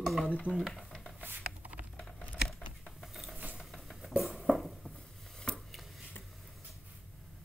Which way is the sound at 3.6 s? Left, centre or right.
Centre.